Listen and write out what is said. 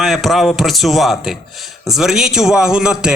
Має право працювати. Зверніть увагу на те,